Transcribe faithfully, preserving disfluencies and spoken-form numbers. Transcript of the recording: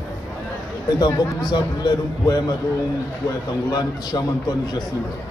Então vou começar por ler um poema de um poeta angolano que se chama António Jacinto.